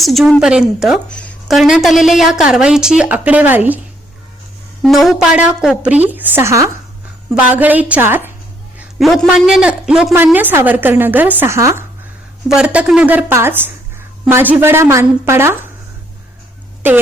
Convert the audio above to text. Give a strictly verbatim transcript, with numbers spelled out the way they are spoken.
जूनपर्यंत करण्यात आलेल्या या कारवाईची आकडेवारी: नौपाडा कोपरी सहा, वागळे चार, लोकमान्य न- लोकमान्य सावरकर नगर सहा, वर्तकनगर पाच, माजीवडा मानपाडा.